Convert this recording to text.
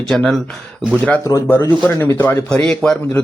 Channel Gujarat રોજ બરોજ ઉપર. અને મિત્રો, આજે ફરી એકવાર મિત્રો.